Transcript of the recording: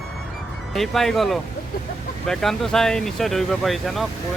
আহি পাই গ'লোঁ। বেকগ্ৰাউণ্ডটো চাই নিশ্চয় ধৰিব পাৰিছে ন?